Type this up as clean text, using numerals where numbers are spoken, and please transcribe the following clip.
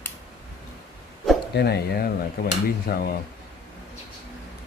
Cái này á, là các bạn biết sao không?